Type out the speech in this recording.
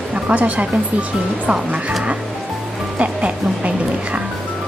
แล้วก็จะใช้เป็น CK 22นะคะ แตะๆลงไปเลยค่ะ